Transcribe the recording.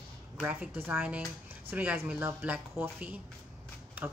Graphic designing. Some of you guys may love black coffee.